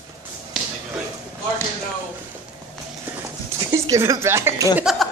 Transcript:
Please give it back.